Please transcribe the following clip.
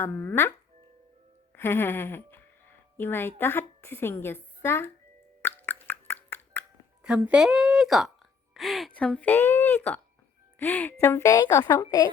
엄마? 이마에 또 하트 생겼어? 손 빼고, 손 빼고, 손 빼고, 손 빼고.